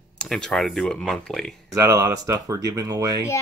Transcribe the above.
And try to do it monthly. Is that a lot of stuff we're giving away?